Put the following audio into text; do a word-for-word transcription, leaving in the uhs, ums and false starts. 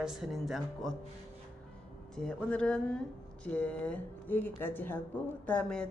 선인장꽃. 이제 오늘은 이제 여기까지 하고 다음에.